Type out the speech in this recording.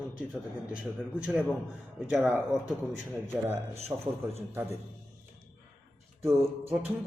মন্ত্রী তথা কেন্দ্রীয় সরকারের গোচরে এবং যারা অর্থ কমিশনের যারা সফর করেছেন তাদের। তো প্রথম।